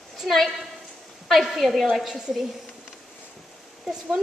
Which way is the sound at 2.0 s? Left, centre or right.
Centre.